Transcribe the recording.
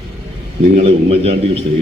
നിങ്ങളെ ഉമ്മൻചാണ്ടിയും സ്നേഹിക്കും.